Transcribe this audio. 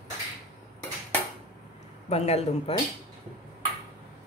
బంగాళదుంప.